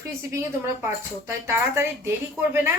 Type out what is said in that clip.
Free শিপিংয়ে তোমরা পাচ্ছ, তাই তাড়াতাড়ি দেরি করবে না।